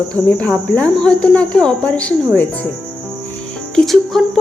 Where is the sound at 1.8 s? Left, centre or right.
Left.